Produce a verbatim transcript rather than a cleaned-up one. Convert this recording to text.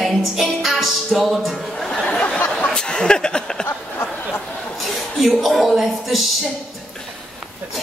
In Ashdod. You all left the ship.